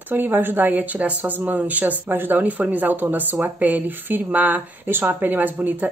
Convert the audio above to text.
Então ele vai ajudar aí a tirar suas manchas, vai ajudar a uniformizar o tom da sua pele, firmar, deixar uma pele mais bonita.